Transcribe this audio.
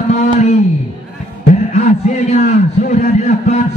Kembali berhasilnya sudah dilakukan.